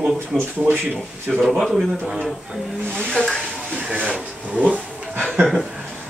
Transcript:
на шестом общину. Все зарабатывали на этом деле. Как? Вот.